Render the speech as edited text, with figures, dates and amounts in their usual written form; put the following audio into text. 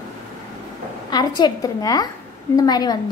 அரைச்சி எடுத்துருங்க. இந்த மாதிரி வந்து.